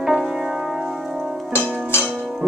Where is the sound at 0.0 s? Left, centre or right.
Centre.